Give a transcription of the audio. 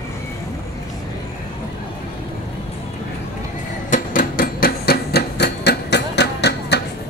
(no speech)